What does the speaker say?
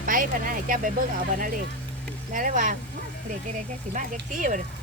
ไปพะนะให้เจ้าไปเบิ่งเอาพะนะเลข แม่เลยว่าเลขจังได๋จังสิมาจังซี่บัดนี้